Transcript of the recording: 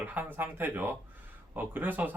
한 상태죠. 그래서.